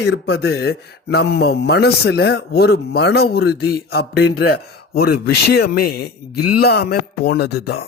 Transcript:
இருப்பது நம்ம மனசுல ஒரு மன உறுதி அப்படின்ற ஒரு விஷயமே இல்லாம போனதுதான்.